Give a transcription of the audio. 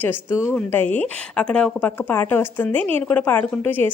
వస్తూ ఉంటాయి. అక్కడ ఒక పక్క పాట వస్తుంది, నేను కూడా పాడుకుంటూ.